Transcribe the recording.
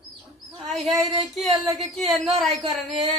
High high রে, কি এর লগে কি এর লড়াই করে রে।